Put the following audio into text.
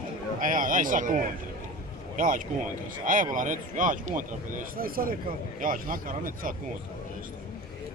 A ja, aj sad kontra. Ja ću kontra sad. A evo la recu, ja ću kontra 50. Šta je sad rekao? Ja ću nakaram net sad kontra 50.